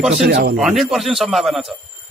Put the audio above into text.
100% सम्भावना छ।